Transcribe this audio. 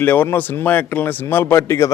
వీళ్ళు ఎవరినో సినిమా యాక్టర్లని సినిమాల పార్టీ కదా.